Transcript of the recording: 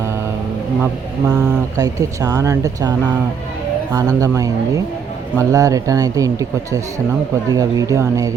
మాకైతే చాలా అంటే చాలా ఆనందమైంది. మళ్ళా రిటర్న్ అయితే ఇంటికి వచ్చేస్తున్నాం. కొద్దిగా వీడియో అనేది.